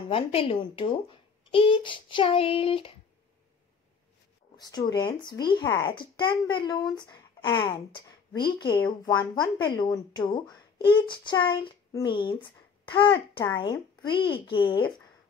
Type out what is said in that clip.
One balloon to each child. Students, we had 10 balloons and we gave one balloon to each child, means third time we gave